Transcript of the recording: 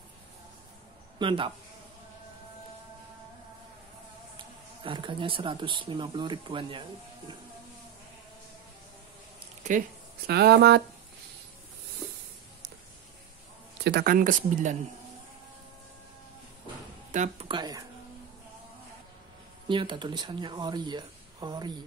Mantap. Harganya 150 ribuan ya. Oke, selamat. Cetakan ke-9. Kita buka ya. Ini ada tulisannya ori ya, ori.